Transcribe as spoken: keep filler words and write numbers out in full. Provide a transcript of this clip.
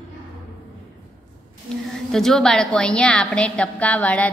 તો જો બાળકો, અહીંયા આપણે ટપકાવાળા.